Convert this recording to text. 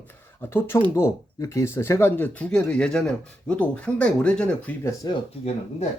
도청도 이렇게 있어요. 제가 이제 두 개를 예전에, 이것도 상당히 오래전에 구입했어요. 두 개는. 근데